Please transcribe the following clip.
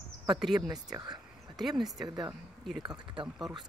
потребностях. Потребностях, да, или как-то там по-русски.